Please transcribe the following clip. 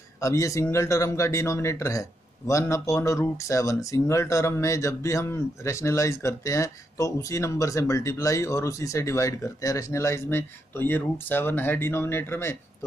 अब ये single term का डिनोमिनेटर है 1/√7। सिंगल टर्म में जब भी हम रैशनलाइज करते हैं तो उसी नंबर से मल्टीप्लाई और उसी से डिवाइड करते हैं रैशनलाइज में। तो ये √7 है डिनोमिनेटर में, तो।